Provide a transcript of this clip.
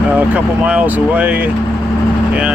A couple miles away, and